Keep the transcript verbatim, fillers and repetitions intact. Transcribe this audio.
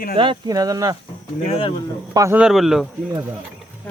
হ্যাঁ, তিন হাজার না, পাঁচ হাজার বললো। তিন হাজার।